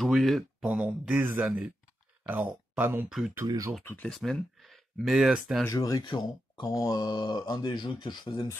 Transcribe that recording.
Joué pendant des années. Alors, pas non plus tous les jours, toutes les semaines, mais c'était un jeu récurrent. Quand un des jeux que je faisais me